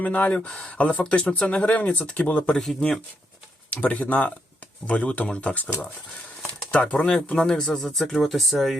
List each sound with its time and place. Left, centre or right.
0.0 s speech: left
2.6 s speech: centre
3.8 s speech: left
6.7 s speech: left
7.3 s speech: centre